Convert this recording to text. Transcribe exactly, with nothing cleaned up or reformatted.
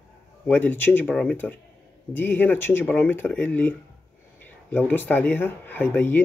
وادي ال change parameter دي هنا، change parameter اللي لو دوست عليها هيبين.